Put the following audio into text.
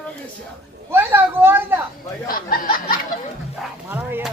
Govinda Govinda.